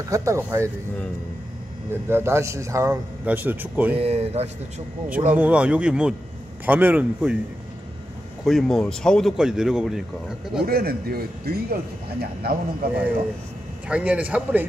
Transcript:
갔다가 봐야 돼. 날씨 상황. 날씨도 춥고. 예, 날씨도 춥고. 지금 뭐 여기 뭐 밤에는 거의 뭐 4, 5도까지 내려가 버리니까. 올해는 능이가 그렇게 많이 안 나오는가 봐요. 예, 작년에 3분의 1.